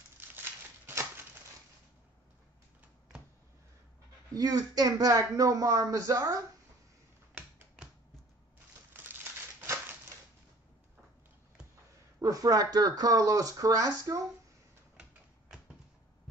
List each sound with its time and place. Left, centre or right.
0.2 s crumpling: right
0.8 s typewriter: right
4.3 s speech: right
7.3 s typing: centre
8.9 s crumpling: right
12.2 s speech: right